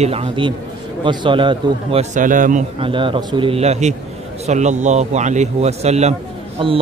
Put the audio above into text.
Azim. Wassalatu wassalamu ala Rasulillah sallallahu alaihi wasallam.